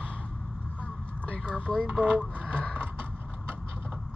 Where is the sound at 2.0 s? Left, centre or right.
Right.